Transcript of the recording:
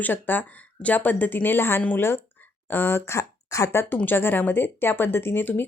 शकता. ज्या पद्धतीने लहान मुलं खातात तुमच्या घरामध्ये त्या पद्धतीने तुम्ही.